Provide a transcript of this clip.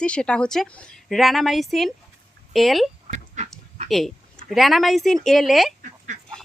সেটা হচ্ছে র্যানামাইসিন LA। Renamycin LA।